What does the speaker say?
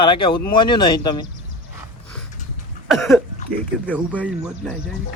મારા કે હું મોન્યું નહીં તમે. કે જહુભાઈ મોત ના જાય.